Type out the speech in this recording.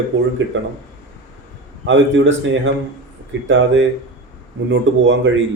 എപ്പോഴും കിട്ടണം. ആ വ്യക്തിയുടെ സ്നേഹം കിട്ടാതെ മുന്നോട്ട് പോകാൻ കഴിയില്ല.